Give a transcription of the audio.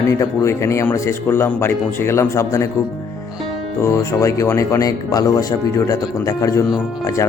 জার্নিটা পুরো এখানেই আমরা শেষ করলাম, বাড়ি পৌঁছে গেলাম সাবধানে খুব। তো সবাইকে অনেক অনেক ভালোবাসা ভিডিওটা এতক্ষণ দেখার জন্য। আর যারা